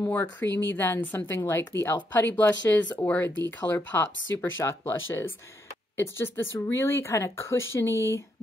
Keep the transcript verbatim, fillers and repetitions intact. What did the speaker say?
More creamy than something like the e l f. Putty blushes or the ColourPop Super Shock blushes. It's just this really kind of cushiony,